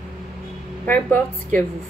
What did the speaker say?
Peu importe ce que vous